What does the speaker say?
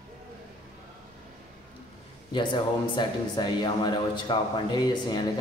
जैसे home settings है, ये हमारा वॉच का पॉइंट है, जैसे यहाँ लिखा।